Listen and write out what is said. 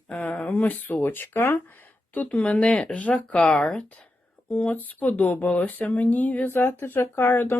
мисочка. Тут в мене жакард. От, сподобалося мені в'язати жакардом.